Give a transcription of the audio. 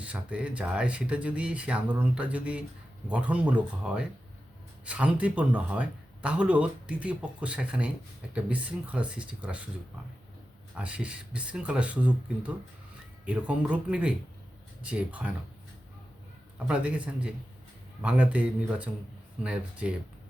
সাথে যায়, সেটা যদি সে আন্দোলনটা যদি গঠনমূলক হয়, শান্তিপূর্ণ হয়, তাহলেও তৃতীয় পক্ষ সেখানে একটা বিশৃঙ্খলা সৃষ্টি করার সুযোগ পাবে। আর সেই বিশৃঙ্খলার সুযোগ কিন্তু এরকম রূপ নেবে যে ভয়ানক। আপনারা দেখেছেন যে বাংলাতে নির্বাচনের যে